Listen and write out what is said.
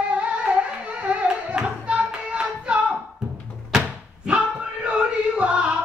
한 땅에 앉아 사물놀이와.